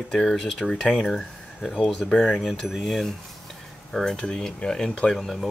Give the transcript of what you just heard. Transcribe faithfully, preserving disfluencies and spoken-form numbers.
There is just a retainer that holds the bearing into the end, or into the uh, end plate on the motor.